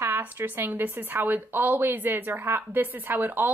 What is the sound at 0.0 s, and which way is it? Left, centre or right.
Speech, right.